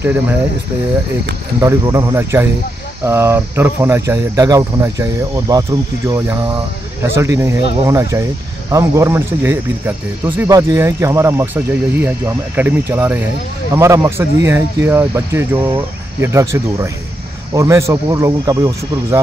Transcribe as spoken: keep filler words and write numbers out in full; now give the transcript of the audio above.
Stadium है, इस पर एक एंड्रॉइड रोडन होना चाहिए और टर्फ होना चाहिए, डग आउट होना चाहिए और बाथरूम की जो यहाँ फैसिलिटी नहीं है वो होना चाहिए। हम गवर्नमेंट से यही अपील करते हैं। दूसरी बात यह है कि हमारा मकसद यही है, जो हम एकेडमी चला रहे हैं, हमारा मकसद यही है कि बच्चे जो ये ड्रग से दूर रहे। और मैं सोपोर लोगों का भी शुक्रगुजार।